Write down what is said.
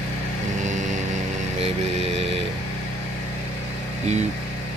Maybe.